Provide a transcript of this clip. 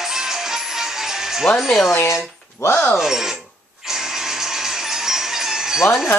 1 million. Whoa! 100.